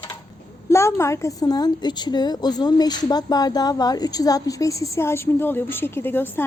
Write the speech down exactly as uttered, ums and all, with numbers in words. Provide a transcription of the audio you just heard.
Lav markasının üçlü uzun meşrubat bardağı var. üç yüz altmış beş cc hacminde oluyor. Bu şekilde göster.